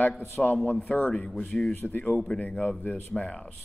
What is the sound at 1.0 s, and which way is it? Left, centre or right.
Speech, left.